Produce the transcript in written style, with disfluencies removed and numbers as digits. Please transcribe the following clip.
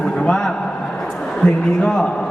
แต่ว่า เพลงนี้ก็